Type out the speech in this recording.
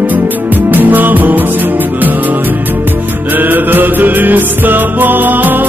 Нам осень дарит этот листопад.